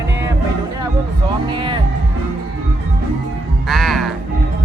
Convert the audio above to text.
แน่ไปดูแลวงสองแน่